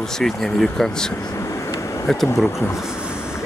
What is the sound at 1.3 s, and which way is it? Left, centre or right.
Vehicle, left.